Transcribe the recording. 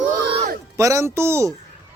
परंतु.